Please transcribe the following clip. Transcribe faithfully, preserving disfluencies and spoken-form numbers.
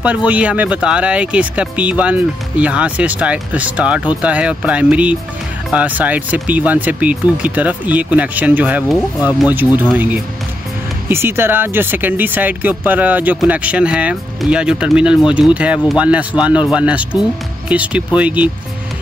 पर वो ये हमें बता रहा है कि इसका पी वन यहाँ से स्टार्ट होता है और प्राइमरी साइड से पी वन से पी टू की तरफ ये कनेक्शन जो है वो मौजूद होंगे। इसी तरह जो सेकेंडरी साइड के ऊपर जो कनेक्शन है या जो टर्मिनल मौजूद है वो one S one और one S to की स्ट्रिप होएगी।